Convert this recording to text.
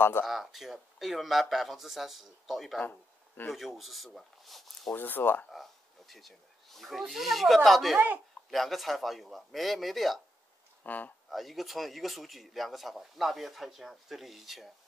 房子。啊，贴，一买30%到150，6954万。 54万。啊，要贴钱的，一个大队，两个拆房有吧？没的呀。啊，一个村一个书记，两个拆房，那边拆迁，这里移迁。